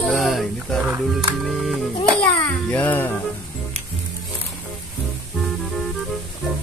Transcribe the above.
Nah, ini taruh dulu sini. Ini ya. Ya.